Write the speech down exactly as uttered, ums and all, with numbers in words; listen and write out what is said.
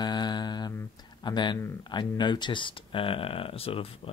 Um, and then I noticed uh, sort of.